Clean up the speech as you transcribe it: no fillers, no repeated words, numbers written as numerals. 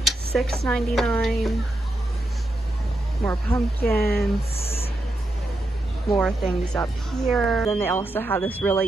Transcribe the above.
$6.99. More pumpkins. More things up here. Then they also have this really